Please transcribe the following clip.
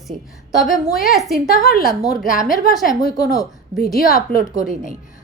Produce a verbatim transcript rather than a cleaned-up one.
তবে মুই চিন্তা করলাম মোর গ্রামের ভাষায় মুই কোনো ভিডিও আপলোড করি নাই।